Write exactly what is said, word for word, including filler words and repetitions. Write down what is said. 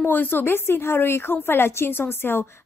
Mùi dù biết Shin Hari không phải là Shin Jong Seo.